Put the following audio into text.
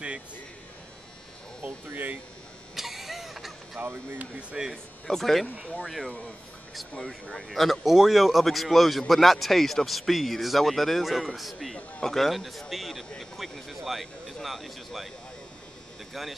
6, 438. That's all the niggas be saying. It's like an Oreo of explosion right here. An Oreo of explosion, but not taste, of speed. Is that what that is? Okay. Oreo of speed. Okay. I mean, the speed, the quickness is like, it's not, it's just like the gun is.